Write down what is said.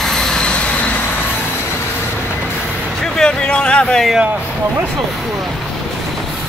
Too bad we don't have a whistle for it.